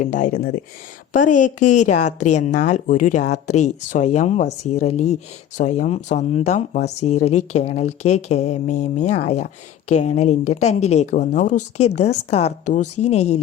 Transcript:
ഉണ്ടായിരുന്നത്. പർ ഏക്ക് രാത്രി എന്നാൽ ഒരു രാത്രി, സ്വയം വസീറലി സ്വന്തം വസീറലി കേണൽ കെ ഖേമേമേ ആയ കേണലിന്റെ ടെൻറ്റിലേക്ക് വന്നു. അവർ ഉസ്കെ 10 കാർത്തൂസി നഹി.